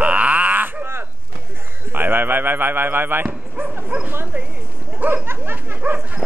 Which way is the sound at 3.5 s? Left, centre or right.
Right.